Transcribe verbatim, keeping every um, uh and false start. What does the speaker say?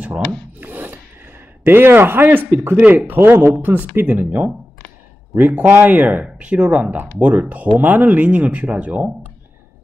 처럼. Their higher speed, 그들의 더 높은 스피드는요. require, 필요로 한다. 뭐를? 더 많은 leaning을 필요하죠.